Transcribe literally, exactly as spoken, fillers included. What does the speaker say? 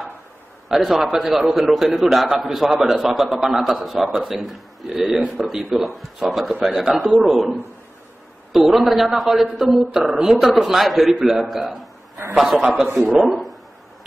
Ada sahabat yang nggak ruhin-ruhin itu udah akabir sahabat, ada sahabat papan atas, sahabat yang ya, ya, yang seperti itulah. Sahabat kebanyakan turun. Turun ternyata Khalid itu muter, muter terus naik dari belakang. Pas sahabat turun,